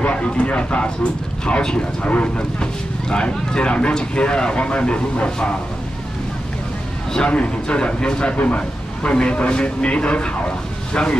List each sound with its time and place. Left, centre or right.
0.0 s a man's voice: left
7.2 s a man's voice: left